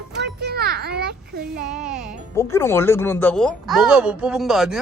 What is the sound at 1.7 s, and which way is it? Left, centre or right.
Speech, centre.